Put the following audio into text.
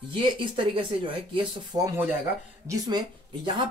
ये इस तरीके से जो है केस फॉर्म हो जाएगा, जिसमें यहाँ।